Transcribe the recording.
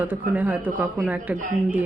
ততক্ষণে হয়তো কখনো একটা ঘুম দিয়ে।